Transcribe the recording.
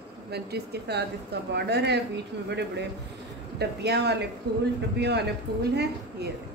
Bunches के साथ इसका बॉर्डर है, बीच में बड़े बड़े डब्बियाँ वाले फूल हैं। ये।